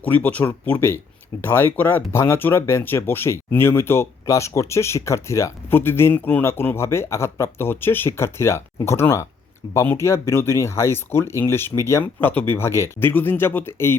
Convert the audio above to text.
20 বছর পূর্বে ঢালাই করা ভাঙাচোরা বেঞ্চে বসেই নিয়মিত ক্লাস করছে শিক্ষার্থীরা। প্রতিদিন কোনো না কোনোভাবে আঘাতপ্রাপ্ত হচ্ছে শিক্ষার্থীরা। ঘটনা Bamutia Binodini high school English medium প্রাতঃ বিভাগের। দীর্ঘদিন যাবৎ এই